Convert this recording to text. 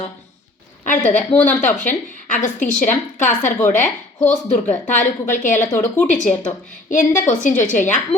അടുത്തത് മൂന്നാമത്തെ ഓപ്ഷൻ അഗസ്തീശ്വരം, കാസർഗോഡ്, ഹോസ്ദുർഗ് താലൂക്കുകൾ കേരളത്തോട് കൂട്ടിച്ചേർത്തു. എന്താ ക്വസ്റ്റ്യൻ ചോദിച്ചു കഴിഞ്ഞാൽ